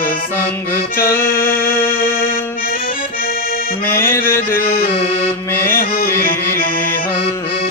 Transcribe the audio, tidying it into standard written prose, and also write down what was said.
संग चल, मेरे दिल में हुई।